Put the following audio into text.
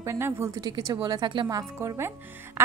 না, ভুল ত্রুটি কিছু বলে থাকলে মাফ করবেন।